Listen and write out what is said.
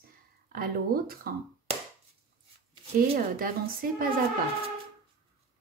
à l'autre et d'avancer pas à pas.